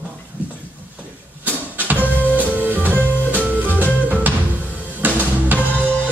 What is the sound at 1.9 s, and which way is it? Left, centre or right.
Music, right.